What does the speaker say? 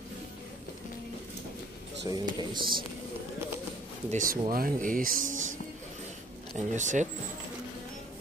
So yun guys. This one is a new set.